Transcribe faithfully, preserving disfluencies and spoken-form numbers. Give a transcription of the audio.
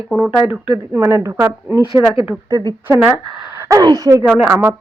কোনোটাই ঢুকতে মানে ঢোকা নিষেধ আর কি, ঢুকতে দিচ্ছে না। সেই কারণে আমার।